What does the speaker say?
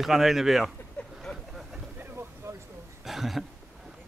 Gaan heen en weer.